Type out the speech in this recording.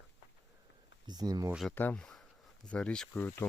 Зніму вже там, за річкою.